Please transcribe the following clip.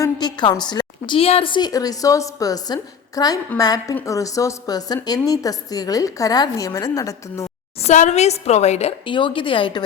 Counsellor, GRC resource person, crime mapping resource person എന്നീ തസ്തികകളിൽ കരാർ നിയമനം നടത്തുന്നു. Service provider യോഗ്യതയായിട്ട്.